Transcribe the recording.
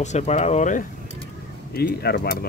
Separadores y armar.